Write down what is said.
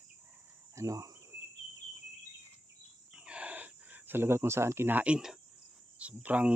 Ano, sa lugar kung saan kinain. Sobrang